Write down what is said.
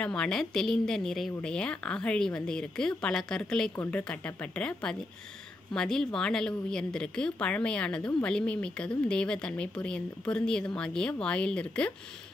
ஆழமான தெளிந்த நிறையுடைய அகழி வந்து இருக்குது. பல கற்களை கொண்டு கட்டப்பட்ட மதில் வானளவு உயர்ந்திருக்கு. பழமையானதும் வலிமை மிக்கதும் தெய்வத்தன்மை பொருந்தியதுமாகிய வாயில் இருக்குது.